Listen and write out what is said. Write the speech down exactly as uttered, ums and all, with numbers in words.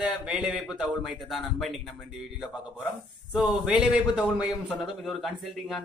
வேலைவாய்ப்பு தகவல் மையத்தை தான் நண்பா இன்னைக்கு நம்ம இந்த வீடியோல பார்க்க போறோம். சோ வேலைவாய்ப்பு தகவல் மையம் சொன்னதும் இது ஒரு கன்சல்டிங்கான.